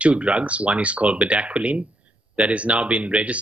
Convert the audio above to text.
Two drugs. One is called bedaquiline that has now been